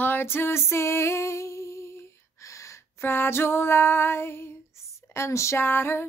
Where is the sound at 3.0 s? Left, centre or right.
Left.